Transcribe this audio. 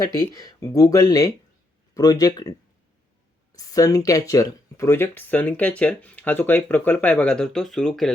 साठी गुगलने प्रोजेक्ट सनकॅचर हा जो काही प्रकल्प आहे बघा, तर तो सुरू केलेला.